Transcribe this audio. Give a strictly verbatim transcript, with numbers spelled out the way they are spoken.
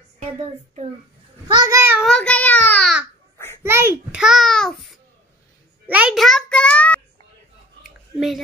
दोस्तों हो गया हो गया, light off, light off करो। मेरा।